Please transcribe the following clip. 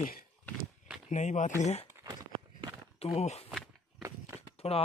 नई बात नहीं है। तो थोड़ा।